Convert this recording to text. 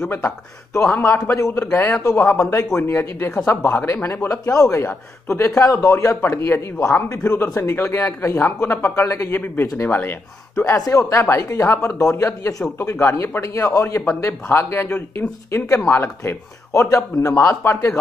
जुमे तक। तो हम 8 बजे उधर गए हैं तो वहाँ बंदा ही कोई नहीं है जी। देखा सब भाग रहे, मैंने बोला क्या हो गया यार, तो देखा तो दौरिया पड़ गई है जी। हम भी फिर उधर से निकल गए हैं कि कहीं हमको ना पकड़ ले कि ये भी बेचने वाले हैं। तो ऐसे होता है भाई कि यहाँ पर दौरिया ये शोरतों की गाड़ियाँ पड़ी हैं और ये बंदे भाग गए हैं जो इनके मालिक थे। और जब नमाज पढ़ के।